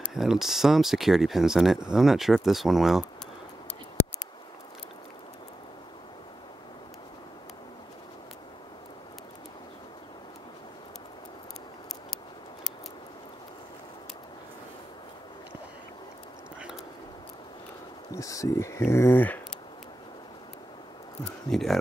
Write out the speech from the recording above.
Added some security pins in it. I'm not sure if this one will. Let's see here. Need to add